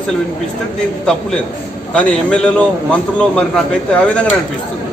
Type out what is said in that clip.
వినిపిస్తే దీనికి తప్పు లేదు. కానీ ఎమ్మెల్యేలో మంత్రులు మరి నాకైతే ఆ విధంగా అనిపిస్తుంది.